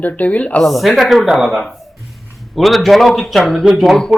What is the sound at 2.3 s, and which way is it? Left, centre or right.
A man's voice, centre.